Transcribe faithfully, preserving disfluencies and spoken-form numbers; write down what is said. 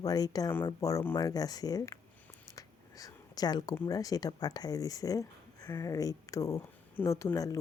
আবার এটা আমার বড় মার গাছের চাল কুমড়া, সেটা পাঠায় দিছে। আর এই তো নতুন আলু।